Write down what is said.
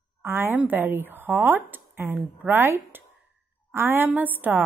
I am very hot and bright. I am a star.